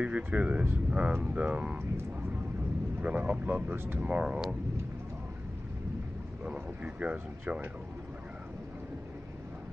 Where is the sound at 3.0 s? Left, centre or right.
Right.